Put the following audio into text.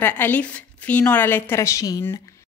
Alif fino alla lettera Shin.